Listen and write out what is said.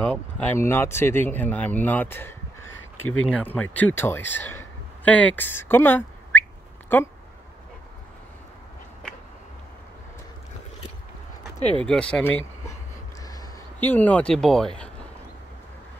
No, I'm not sitting and I'm not giving up my two toys. Rex, come on. Come. There we go, Sammy. You naughty boy.